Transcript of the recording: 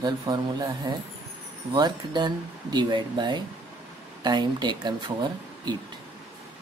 Formula है work done divide by time taken for it.